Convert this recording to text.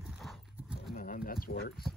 Hold on, that works.